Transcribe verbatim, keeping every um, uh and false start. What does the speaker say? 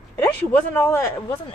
It actually wasn't all that, it wasn't